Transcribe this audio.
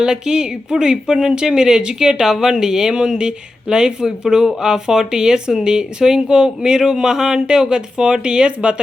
వాళ్ళకి ఇప్పటి నుంచే మీరు ఎడ్యుకేట్ అవ్వండి. ఏముంది లైఫ్ ఇప్పుడు ఆ 40 ఇయర్స్ ఉంది. సో ఇంకో మీరు మహా అంటే ఒక 40 ఇయర్స్.